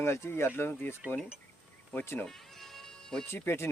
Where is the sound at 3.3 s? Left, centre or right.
Left.